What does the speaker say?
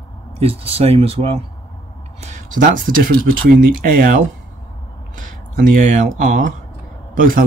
is the same as well. So that's the difference between the AL and the ALR. Both